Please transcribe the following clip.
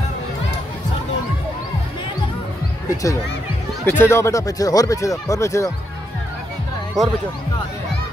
पीछे जाओ, पीछे जाओ बेटा, पीछे, और पीछे जाओ, और पीछे जाओ, और पीछे।